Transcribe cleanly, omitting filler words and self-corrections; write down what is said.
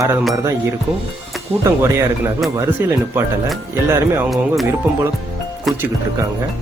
மாதிரி தான் இருக்கும். கூட்டம் குறையா இருக்குனாக்கல வரிசையில் நிப்பாட்டலை, எல்லாருமே அவங்கவுங்க விருப்பம் போல் குளிச்சுக்கிட்டு இருக்காங்க.